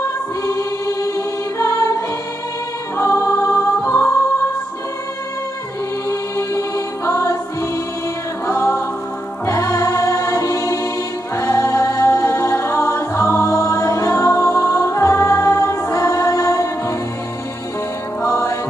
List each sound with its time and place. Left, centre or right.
0.0 s choir: left
3.0 s music: left
6.0 s choir: left
7.1 s music: left
8.5 s music: left
18.2 s music: left